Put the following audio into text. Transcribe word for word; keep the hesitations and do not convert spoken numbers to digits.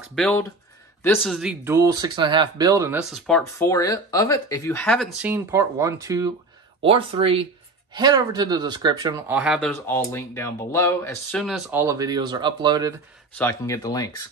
Build. This is the dual six and a half build, and this is part four of it. If you haven't seen part one, two, or three, head over to the description. I'll have those all linked down below as soon as all the videos are uploaded so I can get the links.